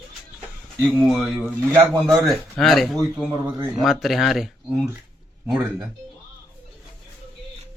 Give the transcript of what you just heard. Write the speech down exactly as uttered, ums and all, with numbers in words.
ಈಗ ಮುಗ್ಯಾಕ ಬಂದಾವ್ರಿ. ಹಾ ರೀ. ಹೋಗಿ ತೊಗೊಂಬರ್ಬೇಕ್ರಿ ಈಗ. ಮತ್ತೆ ರೀ, ಹಾಂ ರೀ. ಹ್ಞೂ ರೀ, ನೋಡ್ರಿ ಇಲ್ಲ.